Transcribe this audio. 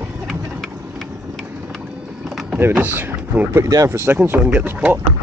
There it is. I'm going to put you down for a second so I can get this pot.